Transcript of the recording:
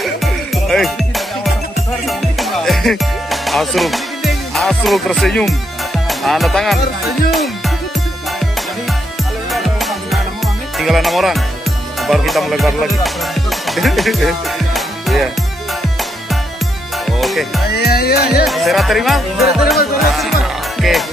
Hei. Asrul, Asrul tersenyum. Tanda tangan. Tersenyum. Tinggal enam orang. Baru kita mulai baru lagi. Iya. Oke. Iya, iya, iya. Serah terima? Serah terima, serah terima. Oke.